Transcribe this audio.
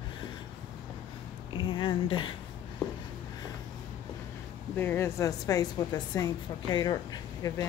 And there is a space with a sink for catered events.